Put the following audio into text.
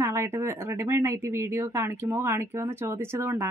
നാളായിട്ട് readymade nightie video കാണിക്കുമോ കാണിക്കുമോ എന്ന് ചോദിച്ചത് കൊണ്ടാണ്.